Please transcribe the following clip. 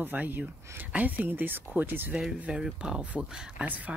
Over you. I think this quote is very, very powerful as far.